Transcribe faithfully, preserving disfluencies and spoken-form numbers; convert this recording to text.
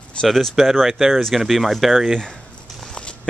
So this bed right there is gonna be my berry.